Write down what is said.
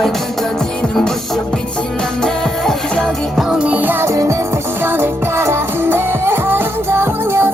끝까지 눈부셔 빛이 나네. 저기 언니 아들 내 패션을 따라하네. 아름다운.